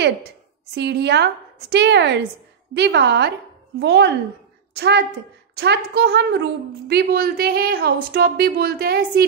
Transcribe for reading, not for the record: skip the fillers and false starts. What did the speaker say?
सीढ़ियाँ, स्टेयर्स, दीवार, वॉल, छत। छत को हम रूफ भी बोलते हैं, हाउस टॉप भी बोलते हैं।